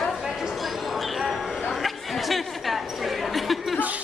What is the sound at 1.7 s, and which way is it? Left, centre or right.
Chatter, centre.